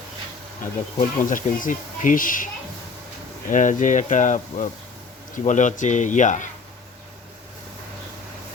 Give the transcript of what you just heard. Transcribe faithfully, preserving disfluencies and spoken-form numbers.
আচ্ছা, খোল পঞ্চাশ কেজি, ফিশ যে একটা কি বলে হচ্ছে ইয়া।